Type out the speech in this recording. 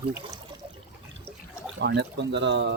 पाण्यात पण जरा.